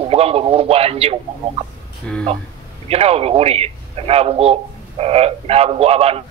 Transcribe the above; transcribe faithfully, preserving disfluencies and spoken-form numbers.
Uvuga ngo ni urwanjye rukomoka. Ibyo ntaho bihuriye, ntabwo eh, ntabwo abantu.